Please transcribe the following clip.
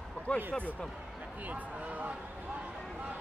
Pa ko je šta bio tamo? Kijić.